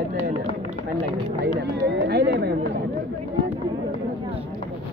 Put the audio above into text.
ପାନି ଲାଗେ, ଖାଇଲେ। ଖାଇଲେ ଭାଇ।